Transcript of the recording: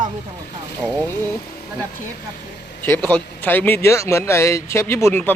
มีทำกับข้าว โอ้ ระดับเชฟครับ เชฟเขาใช้มีดเยอะเหมือนไอเชฟญี่ปุ่นประ